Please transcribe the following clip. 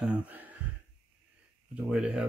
But the way they have